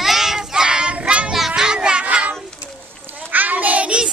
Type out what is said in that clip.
Left and right, Abraham.